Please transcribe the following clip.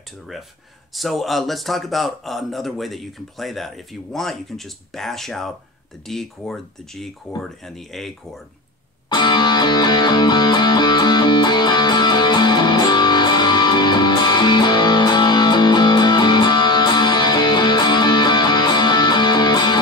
To the riff. So let's talk about another way that you can play that. If you want, you can just bash out the D chord, the G chord, and the A chord.